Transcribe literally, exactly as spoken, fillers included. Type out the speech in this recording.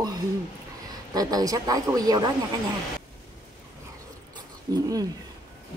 Từ từ sắp tới cái video đó nha cả nhà. Ừ.